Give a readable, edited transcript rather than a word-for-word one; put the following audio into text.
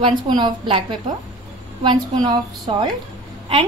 1 spoon of black pepper, 1 spoon of salt and